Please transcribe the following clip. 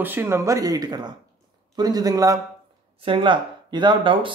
Question number 8 கண்ணா. புரிஞ்சுதுங்களா? சரிங்களா? ஏதாவது டவுட்ஸ்?